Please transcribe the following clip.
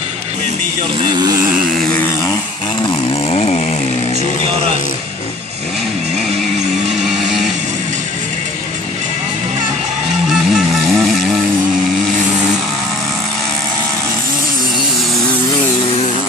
Miglior tempo Junior.